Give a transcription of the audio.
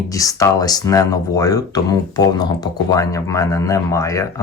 Дісталась не новою, тому повного пакування в мене немає.